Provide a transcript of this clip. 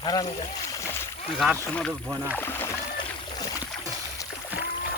ঘাস সময় বয় না।